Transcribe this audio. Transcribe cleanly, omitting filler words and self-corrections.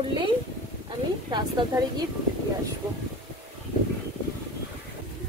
করলেই আমি রাস্তার ধারে গিয়ে পুজো দিয়ে আসবো।